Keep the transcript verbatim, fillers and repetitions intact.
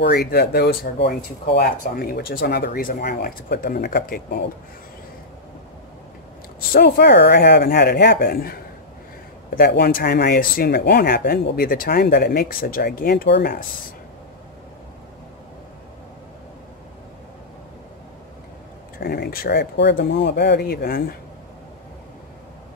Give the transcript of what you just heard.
Worried that those are going to collapse on me, which is another reason why I like to put them in a cupcake mold. So far, I haven't had it happen. But that one time I assume it won't happen will be the time that it makes a gigantor mess. Trying to make sure I pour them all about even.